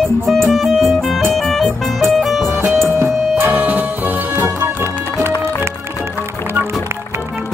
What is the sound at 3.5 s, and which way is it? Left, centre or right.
Music, right.